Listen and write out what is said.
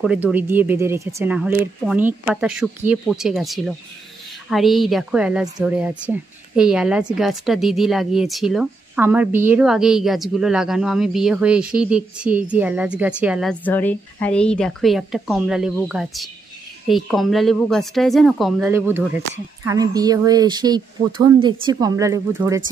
করে দড়ি দিয়ে বেঁধে রেখেছে, না হলে এর অনেক পাতা শুকিয়ে পচে গেছিলো। আর এই দেখো এলাচ ধরে আছে। এই এলাচ গাছটা দিদি লাগিয়েছিল, আমার বিয়েরও আগে এই গাছগুলো লাগানো। আমি বিয়ে হয়ে এসেই দেখছি এই যে এলাচ গাছে এলাচ ধরে। আর এই দেখো এই একটা কমলা লেবু গাছ, এই কমলা লেবু গাছটায় যেন কমলা লেবু ধরেছে। আমি বিয়ে হয়ে এসেই প্রথম দেখছি কমলা লেবু ধরেছে।